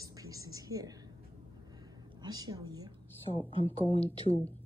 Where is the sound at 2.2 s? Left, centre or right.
Centre.